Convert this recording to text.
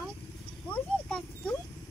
Who's it?